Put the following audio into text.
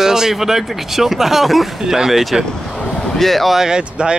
Sorry, verneukte ik het shot nou? Klein beetje. Yeah, oh, hij rijdt.